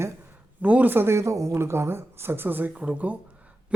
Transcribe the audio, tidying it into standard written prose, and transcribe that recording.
100% உங்களுக்கான சக்ஸஸை கொடுக்கும்.